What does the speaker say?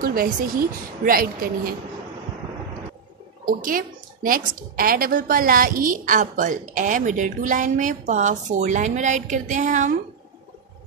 वैसे ही राइट करनी है। Okay, next A double पा ला ई apple, A middle two line में, पा फोर लाइन में राइट करते हैं हम।